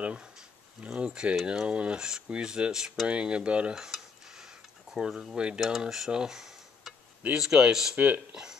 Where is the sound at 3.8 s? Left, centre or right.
Centre.